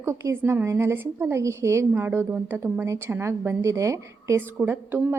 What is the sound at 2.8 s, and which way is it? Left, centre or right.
A woman's voice, right.